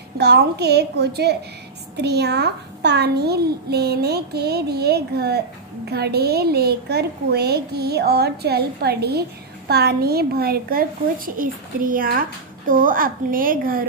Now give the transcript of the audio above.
गांव के कुछ स्त्रियां पानी लेने के लिए घड़े लेकर कुएं की ओर चल पड़ी। पानी भरकर कुछ स्त्रियां तो अपने घरों।